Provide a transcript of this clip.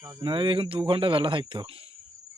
না, দেখুন 2 ঘন্টা বেলা থাকতো।